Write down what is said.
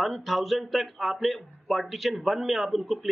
1000 तक आपने पार्टीशन 1 में आप उनको।